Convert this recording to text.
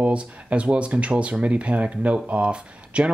As well as controls for MIDI panic, note off, general.